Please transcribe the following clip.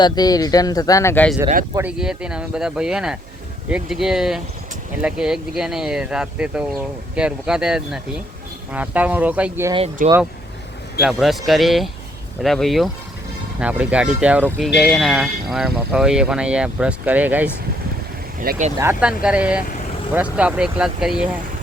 ત્યાંથી રિટર્ન થતા ને ગાઈઝ, રાત પડી ગઈ હતી ને અમે બધા ભાઈઓ ને એક જગ્યાએ, એટલે કે એક જગ્યાએ ને રાતે તો ક્યાંય રોકાતા જ નથી, પણ અત્યારમાં રોકાઈ ગયા છે. જો પેલા બ્રશ કરીએ બધા ભાઈઓ ને આપણી ગાડી ત્યાં રોકી ગઈ ને અમારા મફાભાઈએ પણ અહીંયા બ્રશ કરે ગાઈઝ, એટલે કે દાંતન કરે છે. બ્રશ તો આપણે એકલા જ કરીએ છે.